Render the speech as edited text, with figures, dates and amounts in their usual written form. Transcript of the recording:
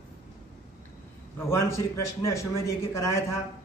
भगवान श्री कृष्ण ने अश्वमेध यज्ञ कराया था।